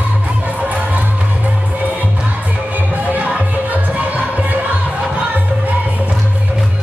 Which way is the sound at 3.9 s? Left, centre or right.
Right.